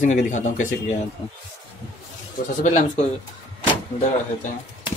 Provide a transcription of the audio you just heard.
करके दिखाता हूँ कैसे किया जाता है। तो सबसे पहले हम इसको उल्टा रख लेते हैं।